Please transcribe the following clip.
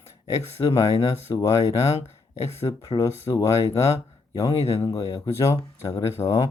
X 마이너스 y랑 x 플러스 y가 0이 되는 거예요. 그죠? 자, 그래서.